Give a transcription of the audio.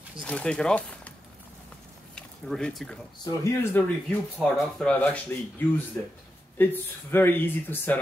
Just gonna take it off. Ready to go. So here's the review part after I've actually used it. It's very easy to set